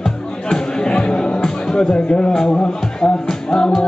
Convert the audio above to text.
Cause that girl I want.